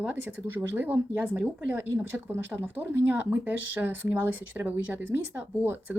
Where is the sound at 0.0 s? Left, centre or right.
Right.